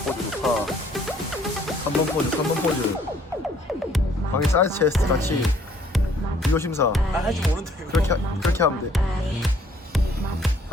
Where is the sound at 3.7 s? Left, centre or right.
Centre.